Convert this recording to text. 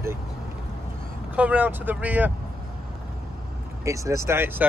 Come round to the rear. It's an estate, so